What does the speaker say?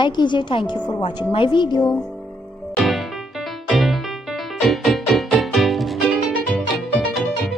कीजिए। Thank you for watching my video.